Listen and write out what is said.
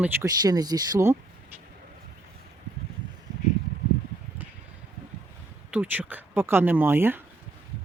Сонечко ще не зійшло. Тучок поки немає.